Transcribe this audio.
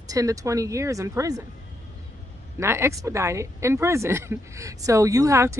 10 to 20 years in prison. Not expedited, in prison. So you have to.